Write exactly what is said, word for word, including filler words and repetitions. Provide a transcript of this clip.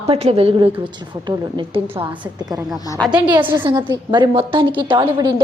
అప్పట్లో వెలుగులోకి వచ్చిన ఫోటోలు నెట్టింట్లో ఆసక్తికరంగా మారాయి. అదండి అసలు సంగతి. మరి మొత్తానికి టాలీవుడ్.